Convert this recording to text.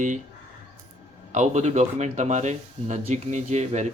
આવું બધું ડોક્યુમેન્ટ તમારે નજીકની જે.